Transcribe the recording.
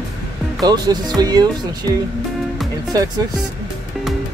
Coach, this is for you since you in Texas.